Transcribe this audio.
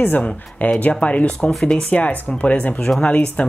De aparelhos confidenciais, como por exemplo jornalista,